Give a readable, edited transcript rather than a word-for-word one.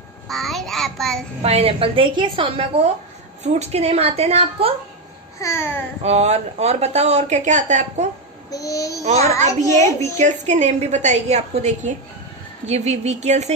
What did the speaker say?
Pineapple. Pineapple. देखिए सौम्या को fruits के नेम आते हैं ना आपको? हाँ। और बताओ और क्या क्या आता है आपको? और अब ये व्हीकल्स के नेम भी बताएगी आपको। देखिए ये व्हीकल्स है।